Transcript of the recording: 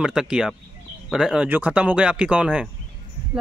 मृतक की आप जो ख़त्म हो गए आपकी कौन है?